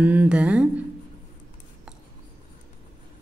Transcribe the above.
அந்த.